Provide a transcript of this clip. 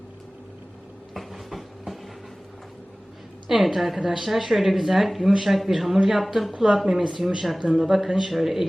Evet arkadaşlar, şöyle güzel yumuşak bir hamur yaptım. Kulak memesi yumuşaklığında bakın şöyle.